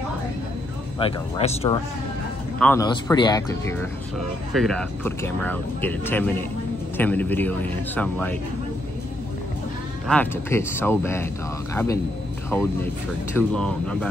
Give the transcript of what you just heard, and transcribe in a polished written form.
Like a restaurant. I don't know, it's pretty active here. So I figured I'd put a camera out, get a 10-minute video in, something like. I have to piss so bad, dog. I've been holding it for too long. I'm about